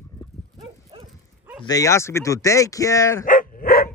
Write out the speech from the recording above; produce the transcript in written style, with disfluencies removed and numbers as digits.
They asked me to take her.